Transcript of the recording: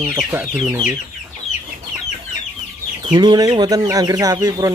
Kebak gulune iki. Gulune iki mboten angger sapi purun.